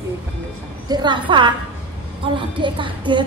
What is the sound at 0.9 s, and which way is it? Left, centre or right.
A woman's voice, centre.